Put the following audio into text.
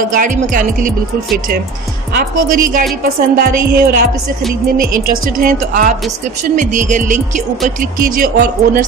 गाड़ी मैकेनिकली बिल्कुल फिट है। आपको अगर ये गाड़ी पसंद आ रही है और आप इसे ख़रीदने में इंटरेस्टेड हैं तो आप डिस्क्रिप्शन में दिए गए लिंक के ऊपर क्लिक कीजिए और ओनर।